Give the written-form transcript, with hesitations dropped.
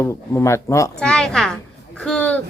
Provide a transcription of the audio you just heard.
บ่มักเนาะ ใช่ค่ะ คือ